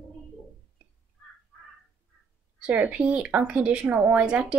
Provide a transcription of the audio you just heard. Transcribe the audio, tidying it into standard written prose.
So repeat, unconditional always active.